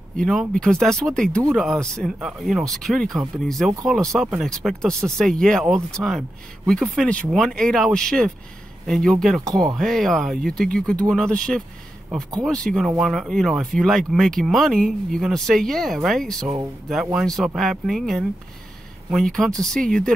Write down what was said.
You know, because that's what they do to us in, you know, security companies. They'll call us up and expect us to say yeah all the time. We could finish 1 8-hour shift and you'll get a call. Hey, you think you could do another shift? Of course you're going to want to, you know, if you like making money, you're going to say yeah, right? So that winds up happening. And when you come to see, you did